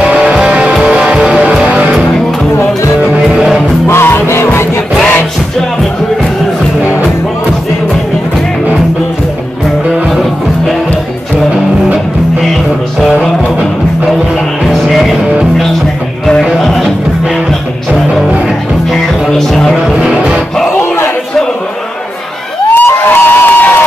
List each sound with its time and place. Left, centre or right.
0.0 s music: centre
3.2 s music: centre
3.9 s music: left
14.7 s music: centre
16.3 s music: centre
20.7 s a sound: left
22.8 s a sound: left